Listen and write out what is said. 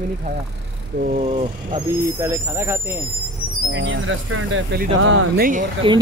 भी नहीं खाया। तो अभी पहले खाना खाते हैं। इंडियन रेस्टोरेंट है पहली दफ़ा। हाँ, नहीं।